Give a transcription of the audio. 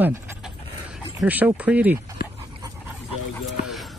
You're so pretty.